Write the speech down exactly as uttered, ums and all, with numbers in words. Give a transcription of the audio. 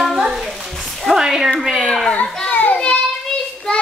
Spider-Man.